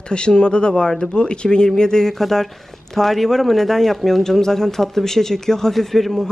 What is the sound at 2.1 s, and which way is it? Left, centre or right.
Speech, centre.